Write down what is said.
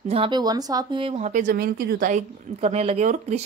जहाँ पे वन साफ हुए वहां पे जमीन की जुताई करने लगे और कृषि।